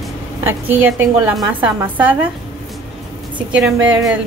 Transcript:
Aquí ya tengo la masa amasada. Si quieren ver el